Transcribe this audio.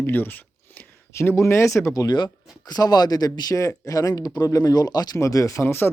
Biliyoruz. Şimdi bu neye sebep oluyor? Kısa vadede bir şeye, herhangi bir probleme yol açmadığı sanılsa